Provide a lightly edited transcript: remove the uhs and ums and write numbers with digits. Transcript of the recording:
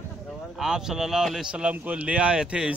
आप सल्लल्लाहु अलैहि वसल्लम को ले आए थे।